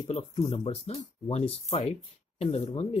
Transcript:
Of two numbers, na? One is 5 and the other one